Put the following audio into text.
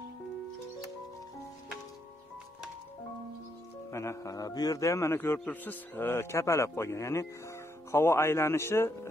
Mana bu yerda ham mana ko'rib turibsiz, kapalab qolgan, ya'ni havo aylanishi.